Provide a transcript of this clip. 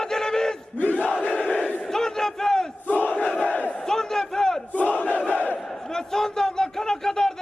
Mücadelemiz! Mücadelemiz! Son nefes! Son nefes! Son nefer! Son nefer! Ve son damla kana kadar.